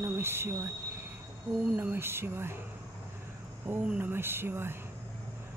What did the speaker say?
नमः शिवाय, ओम नमः शिवाय, ओम नमः शिवाय।